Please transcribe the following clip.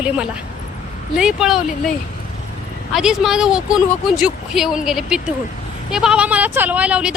मला लई पळवले लई. आधीच माझं वकून वकून जीव येऊन गेले पित्त होऊन. हे बाबा मला चालवायला लावली.